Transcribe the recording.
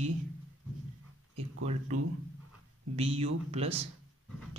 Equal to BO plus।